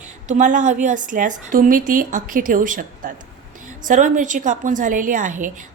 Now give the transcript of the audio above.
तुम्हाला हवी असल्यास तुम्ही ती अख्खी ठेवू शकतात. सर्व मिरची कापून झालेली आहे.